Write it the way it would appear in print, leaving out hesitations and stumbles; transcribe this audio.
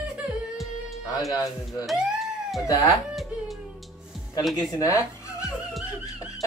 ఆగు ఆగు గోరి. వద్దా? కలిగేసిన?